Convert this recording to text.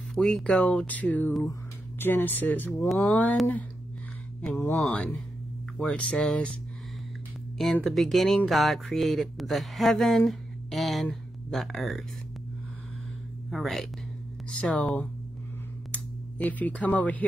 If we go to Genesis 1:1, where it says, "In the beginning, God created the heaven and the earth." All right. So if you come over here,